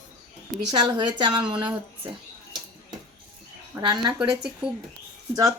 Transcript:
বিশাল হয়েছে আমার মনে হচ্ছে। রান্না করেছি খুব যত্ন।